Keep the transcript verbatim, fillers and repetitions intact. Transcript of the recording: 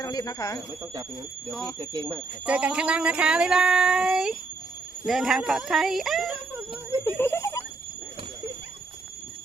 ต้องรีบนะคะ ไม่ต้องจับอย่างนั้น เดี๋ยวพี่จะเก่งมาก เจอกันข้างล่างนะคะ บ๊ายบาย เดินทางปลอดภัยอ้า